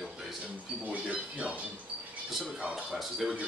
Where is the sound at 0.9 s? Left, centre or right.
Right.